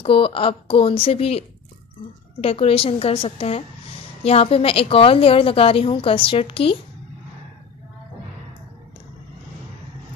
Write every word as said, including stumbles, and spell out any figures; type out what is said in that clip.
को आप कोन से भी डेकोरेशन कर सकते हैं। यहाँ पे मैं एक और लेयर लगा रही हूँ कस्टर्ड की।